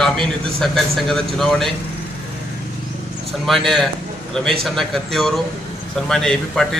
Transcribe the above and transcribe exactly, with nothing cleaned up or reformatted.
ಗ್ರಾಮೀಣ ವಿದ್ಯುತ್ ಸಹಕಾರಿ ಸಂಘದ ಚುನಾವಣೆ ಸನ್ಮಾನ್ಯ ರಮೇಶ್ ಅಣ್ಣ ಕತ್ತಿಯವರು, ಸನ್ಮಾನ್ಯ ಎ ಬಿ ಪಾಟೀಲ್.